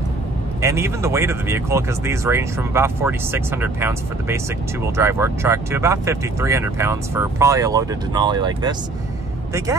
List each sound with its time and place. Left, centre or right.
0.6 s speech: centre